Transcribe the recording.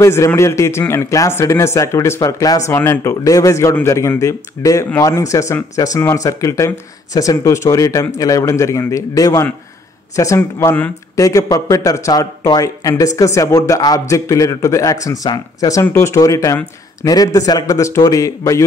Wise remedial teaching and class readiness activities for class 1 and 2 day wise ఇవ్వడం జరిగింది. Day morning session, session 1 circle time, session 2 story time ఇలా ఇవ్వడం జరిగింది. Day 1 session 1 take a puppet or chart toy and discuss about the object related to the action song. Session 2 story time, narrate the select the story by.